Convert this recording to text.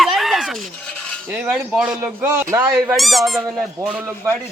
বাড়িটা চলো। এই বাড়ি বড় লোক গো। না, এই বাড়ি যাওয়া যাবে না, বড় লোক বাড়ি।